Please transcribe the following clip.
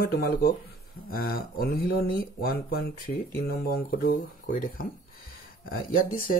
মই তোমালোকক অনুশীলনী 1.3 3 নম্বৰ অংকটো কৰি দেখাম। ইয়াত দিছে।